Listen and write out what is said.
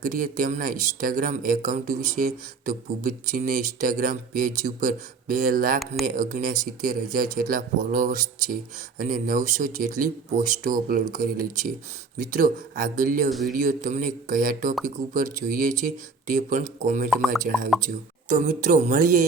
કરીએ તેમના Instagram account વિશે, તો ભૂપતજીને ઇન્સ્ટાગ્રામ પેજ ઉપર 2,69,000 જેટલા ફોલોવર્સ છે અને 900 જેટલી પોસ્ટો અપલોડ કરેલી છે. મિત્રો, આગળનો વિડીયો તમને કયા ટોપિક ઉપર જોઈએ છે તે પણ કોમેન્ટમાં જણાવજો. તો મિત્રો, મળીએ.